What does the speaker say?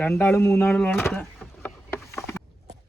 രണ്ടാളും മൂന്നാളുള്ള.